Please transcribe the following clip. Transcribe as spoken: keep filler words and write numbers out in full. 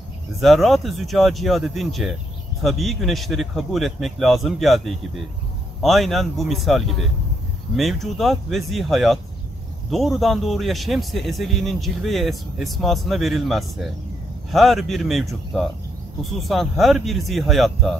Zerrat-ı zücaciye dedince tabii güneşleri kabul etmek lazım geldiği gibi, aynen bu misal gibi mevcudat ve zihayat doğrudan doğruya şems-i ezeliğinin cilve-i es- esmasına verilmezse, her bir mevcutta, hususan her bir zihayatta.